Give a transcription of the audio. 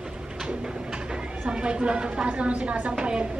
Sampay ko lang, taas lang ang sinasampay ko.